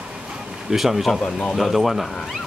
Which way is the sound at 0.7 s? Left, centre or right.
Centre.